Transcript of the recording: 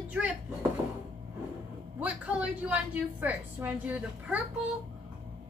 Drip. What color do you want to do first? You want to do the purple?